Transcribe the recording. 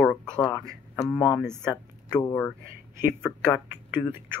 4 o'clock and Mom is at the door. He forgot to do the chores.